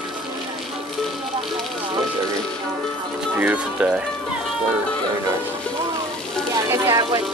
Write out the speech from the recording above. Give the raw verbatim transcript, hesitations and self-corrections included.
It's a beautiful day. Very, very nice. Is that what?